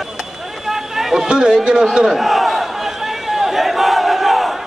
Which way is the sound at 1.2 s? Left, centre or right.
Centre.